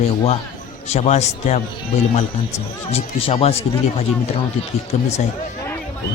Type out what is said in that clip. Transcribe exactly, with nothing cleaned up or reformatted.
वा, शबास त्या बैल मालकांचं. जितकी शाबासकी दिली पाहिजे मित्रांनो, तितकी कमीच आहे.